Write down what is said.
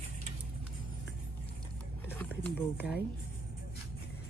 Little pinball game.